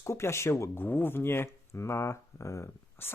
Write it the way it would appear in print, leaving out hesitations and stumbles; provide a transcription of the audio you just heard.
Skupia się głównie na